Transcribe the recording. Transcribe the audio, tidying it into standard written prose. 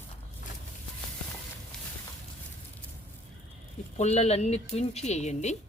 ఈ పుల్లలన్నీ తుంచి వేయండి.